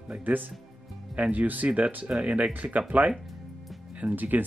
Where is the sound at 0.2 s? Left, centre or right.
Right.